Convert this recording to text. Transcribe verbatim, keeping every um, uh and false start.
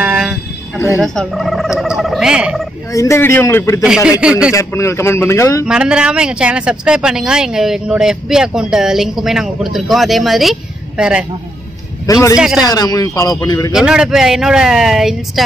அப்புறம் ஏதோ சொல்லணும், என்ன சொல்லணும்? இந்த வீடியோ உங்களுக்கு பிடித்திருந்தா லைக் பண்ணுங்க, ஷேர் பண்ணுங்க, கமெண்ட் பண்ணுங்க. மறந்துடாம எங்க சேனலை சப்ஸ்கிரைப் பண்ணுங்க. எங்க எங்களோட எஃபி அக்கௌண்ட் லிங்க்குமே நாங்க கொடுத்துருக்கோம். அதே மாதிரி வேற எங்களோட இன்ஸ்டாகிராமையும் ஃபாலோ பண்ணி விடுங்க. என்னோட ப- என்னோட இன்ஸ்டா.